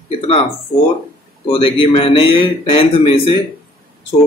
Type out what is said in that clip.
कितना, 4। तो देखिए मैंने ये 10th में से